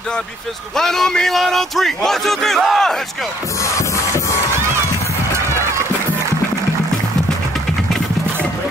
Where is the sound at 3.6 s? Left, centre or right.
Left.